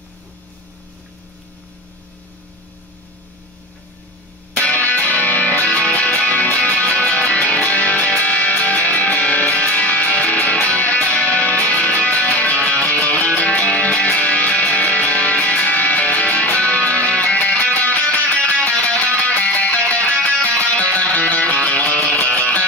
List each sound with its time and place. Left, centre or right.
4.6 s music: left